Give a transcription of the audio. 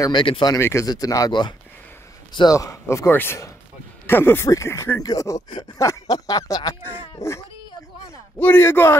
They're making fun of me because it's an agua. So, of course, I'm a freaking gringo. Woody Iguana. Woody Iguana.